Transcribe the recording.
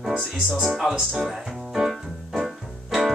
Ze is als alles tegelijk.